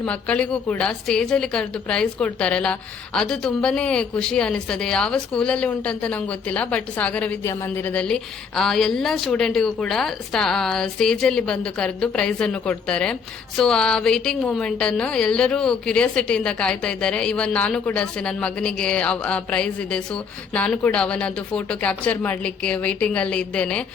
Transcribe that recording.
ಮಕ್ಕಳಿಗೂ ಕೂಡ ಸ್ಟೇಜ್ ಅಲ್ಲಿ ಕರೆದು ಪ್ರೈಸ್ ಕೊಡ್ತಾರಲ್ಲ, ಅದು ತುಂಬಾನೇ ಖುಷಿ ಅನಿಸ್ತದೆ. ಯಾವ ಸ್ಕೂಲಲ್ಲಿ ಉಂಟಂತ ನಂಗೆ ಗೊತ್ತಿಲ್ಲ, ಬಟ್ ಸಾಗರ ವಿದ್ಯಾಮಂದಿರದಲ್ಲಿ ಎಲ್ಲ ಸ್ಟೂಡೆಂಟಿಗೂ ಕೂಡ ಸ್ಟೇಜ್ ಅಲ್ಲಿ ಬಂದು ಕರೆದು ಪ್ರೈಸ್ ಅನ್ನು ಕೊಡ್ತಾರೆ. ಸೊ ಆ ವೇಟಿಂಗ್ ಮೂಮೆಂಟ್ ಅನ್ನು ಎಲ್ಲರೂ ಕ್ಯೂರಿಯಾಸಿಟಿಯಿಂದ ಕಾಯ್ತಾ ಇದ್ದಾರೆ. ಇವನ್ ನಾನು ಕೂಡ ಅಷ್ಟೇ, ನನ್ನ ಮಗನಿಗೆ ಪ್ರೈಸ್ ಇದೆ, ಸೊ ನಾನು ಕೂಡ ಅವನದ್ದು ಫೋಟೋ ಕ್ಯಾಪ್ಚರ್ ಮಾಡ್ಲಿಕ್ಕೆ ವೇಟಿಂಗ್ ಅಲ್ಲಿ ಇದ್ದೇನೆ.